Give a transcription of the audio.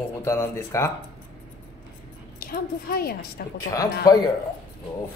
うことは何ですか？キャンプファイヤーしたことかな。キャンプファイヤー。